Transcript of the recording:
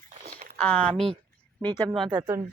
มีจำนวนแต่ต้น